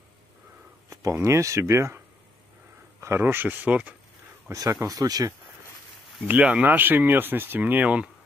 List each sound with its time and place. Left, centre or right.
1.2 s speech: right
3.2 s speech: right
3.6 s speech: right
4.5 s speech: right
6.2 s speech: right